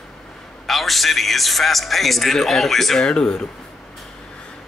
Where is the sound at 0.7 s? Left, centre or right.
Centre.